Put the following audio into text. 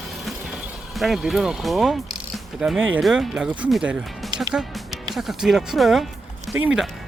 땅에 내려놓고 그 다음에 얘를 락을 풉니다. 얘를 착각 착각 두 개 다 풀어요. 땡깁니다.